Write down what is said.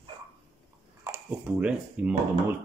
Oppure in modo molto